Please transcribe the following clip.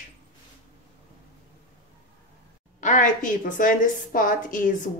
Alright people, so in this pot is